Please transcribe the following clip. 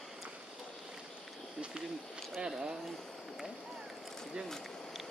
គឺយើងឆ្អែតហើយយើង។